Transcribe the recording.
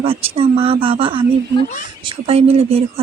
পাচ্ছি না। মা, বাবা, আমি, বোন সবাই মিলে বের।